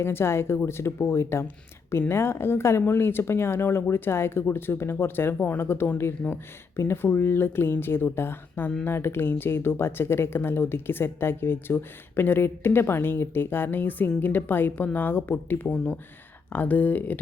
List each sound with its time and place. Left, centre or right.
0.0 s speech: left
15.7 s speech: left